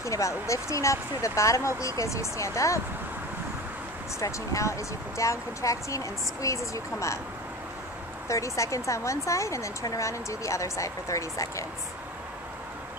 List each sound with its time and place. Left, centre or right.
0.0 s speech: left
4.2 s speech: left
8.3 s speech: left